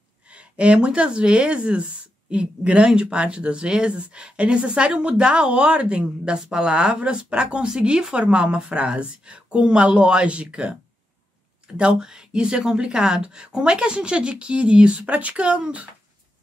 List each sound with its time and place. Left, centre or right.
0.3 s speech: right
11.6 s a sound: right
11.9 s speech: centre